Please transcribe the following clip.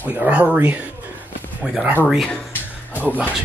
We got to hurry. We got to hurry. Oh gosh.